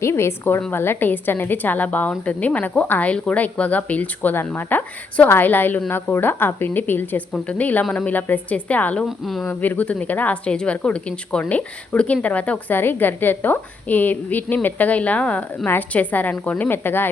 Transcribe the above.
వేసుకోవడం వల్ల టేస్ట్ అనేది చాలా బాగుంటుంది. మనకు ఆయిల్ కూడా ఎక్కువగా పీల్చుకోదన్నమాట. సో ఆయిల్ ఉన్నా కూడా ఆ పిండి పీల్చేసుకుంటుంది. ఇలా మనం ఇలా ప్రెస్ చేస్తే ఆలు విరుగుతుంది కదా, ఆ స్టేజ్ వరకు ఉడికించుకోండి. ఉడికిన తర్వాత ఒకసారి గరిటెతో వీటిని మెత్తగా ఇలా మ్యాష్ చేశారనుకోండి, మెత్తగా.